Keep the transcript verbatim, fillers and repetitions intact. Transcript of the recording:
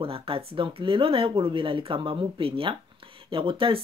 Na kati. Donc lelo naye kolobela likambo ya mupenia ya kotalisa.